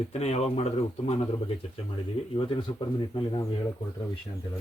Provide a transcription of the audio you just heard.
ಬಿತ್ತನೆ ಯಾವಾಗ ಮಾಡಿದ್ರೆ ಉತ್ತಮ ಅನ್ನೋದ್ರ ಬಗ್ಗೆ ಚರ್ಚೆ ಮಾಡಿದ್ದೀವಿ. ಇವತ್ತಿನ ಸೂಪರ್ ಮಿನಿಟ್ನಲ್ಲಿ ನಾವು ಹೇಳಕ್ಕೆ ಹೊರಟಿರೋ ವಿಷಯ ಅಂತ ಹೇಳಿದ್ರೆ.